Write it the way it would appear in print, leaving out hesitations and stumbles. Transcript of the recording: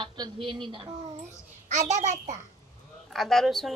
ধুয়ে নি, দাঁড়া। আদা বাটা, আদা রসুন।